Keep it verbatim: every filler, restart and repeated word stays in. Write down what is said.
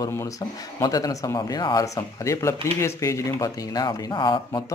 ஒரு மூணு சம், மொத்தம் எத்தனை சம் அப்படின்னா ஆறு சம். அதே போல் ப்ரீவியஸ் பேஜ்லேயும் பார்த்தீங்கன்னா அப்படின்னா மொத்தம்.